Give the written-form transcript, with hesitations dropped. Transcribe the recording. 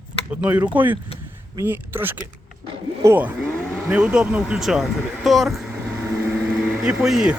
Одною рукою мені трошки. О! Неудобно включати. Торг. І поїхав.